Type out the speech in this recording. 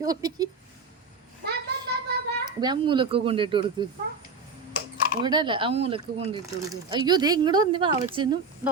ഓടി. ഞാൻ മൂലക്ക് കൊണ്ടിട്ട് കൊടുക്ക്. ഇവിടെ അല്ല, ആ മൂലക്ക് കൊണ്ടിട്ട് കൊടുക്ക്. അയ്യോ, ദേ ഇങ്ങോട്ട് വന്ന് വാവച്ചനും.